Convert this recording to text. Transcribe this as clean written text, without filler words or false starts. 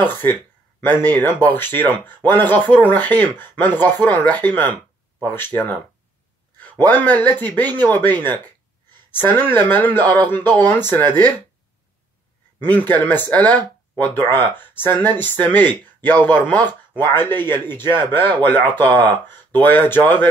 Əğfir. Mən nə edirəm? Bağışlayıram. Və ənə qafurun rahim. Mən qafuran rahiməm. Bağışlayanam. Və əmməlləti beyni və beynək. Səninlə mənimlə aramda olan isə nədir? Minkəl məsələ və dua. Səndən istəmək, yalvarmaq və aleyyəl icabə vəl ata. Duaya cavab.